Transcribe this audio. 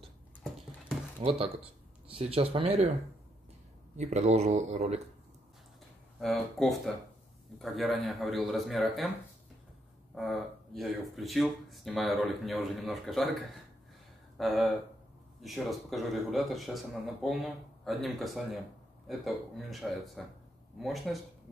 Вот так вот. Сейчас померяю и продолжу ролик. Кофта, как я ранее говорил, размера М. Я ее включил, снимаю ролик, мне уже немножко жарко. Еще раз покажу регулятор. Сейчас она на полную. Одним касанием это уменьшается мощность.